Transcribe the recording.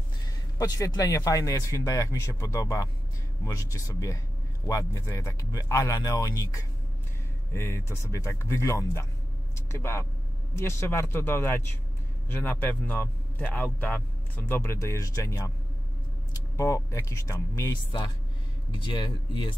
Podświetlenie fajne jest w Hyundaiach, mi się podoba. Możecie sobie ładnie tutaj taki ala neonik, to sobie tak wygląda. Chyba jeszcze warto dodać, że na pewno te auta są dobre do jeżdżenia po jakichś tam miejscach, gdzie jest.